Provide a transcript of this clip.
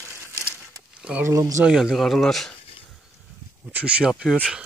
Arılığımıza geldik. Arılar uçuş yapıyor.